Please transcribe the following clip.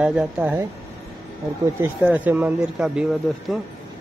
जाता है। और कुछ इस तरह से मंदिर का व्यू है दोस्तों।